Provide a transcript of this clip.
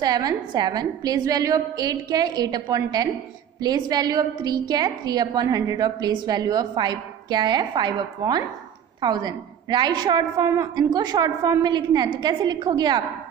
7 7। Place value of 8 क्या है? 8/10। Place value of 3 क्या है? 3/100। और place value of 5 क्या है? 5/1000। Right short form, इनको शॉर्ट फॉर्म में लिखना है तो कैसे लिखोगे आप?